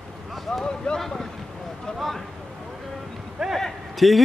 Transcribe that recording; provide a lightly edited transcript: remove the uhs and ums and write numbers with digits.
Tevfik.